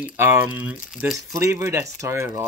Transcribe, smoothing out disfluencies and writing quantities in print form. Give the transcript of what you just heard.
The flavor that started it all.